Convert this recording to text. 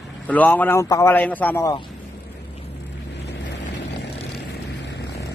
Tulungan ko naman pakawala yung kasama ko.